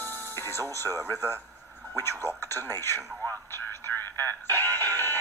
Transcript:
It is also a river which rocked a nation. 1, 2, 3, and.